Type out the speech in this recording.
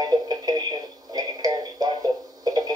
The petitions. Many parents signed the petition.